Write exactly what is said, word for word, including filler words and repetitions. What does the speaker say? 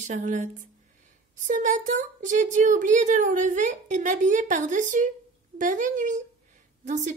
Charlotte. Ce matin, j'ai dû oublier de l'enlever et m'habiller par-dessus. Bonne nuit. Dans ses